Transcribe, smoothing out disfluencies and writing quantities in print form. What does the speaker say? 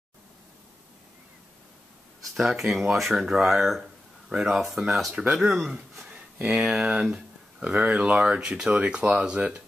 Stacking washer and dryer right off the master bedroom, and a very large utility closet.